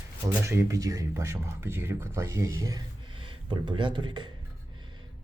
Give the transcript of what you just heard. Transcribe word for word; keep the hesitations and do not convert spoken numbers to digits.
Головне, що є підігрів, бачимо, підігрів котла є, є. Бульбуляторик.